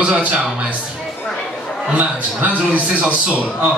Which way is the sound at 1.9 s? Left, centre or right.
Right.